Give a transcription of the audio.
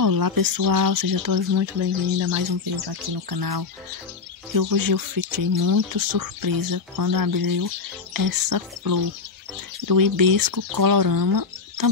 Olá pessoal, sejam todos muito bem-vindos a mais um vídeo aqui no canal. E hoje eu fiquei muito surpresa quando abriu essa flor do hibisco colorama.